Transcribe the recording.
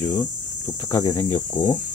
독특하게 생겼고.